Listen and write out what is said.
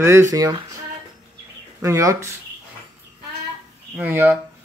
It is, Liam. Yacht. Yeah.